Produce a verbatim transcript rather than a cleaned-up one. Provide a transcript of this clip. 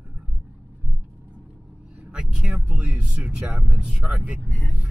I can't believe Sue Chapman's driving.